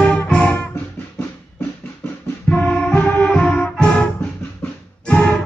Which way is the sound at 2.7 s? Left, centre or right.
Centre.